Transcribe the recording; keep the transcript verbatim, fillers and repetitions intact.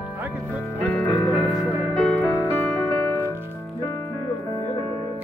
I could put, I could lay down a track, give it to you over the internet.